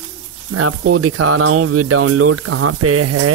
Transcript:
मैं आपको दिखा रहा हूँ डाउनलोड कहाँ पे है।